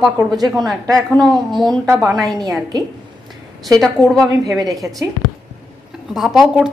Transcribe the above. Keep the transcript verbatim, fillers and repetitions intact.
করবো, যে কোনো একটা, এখনও মনটা বানাইনি আর কি, সেটা করবো আমি ভেবে রেখেছি। ভাপাও করতে।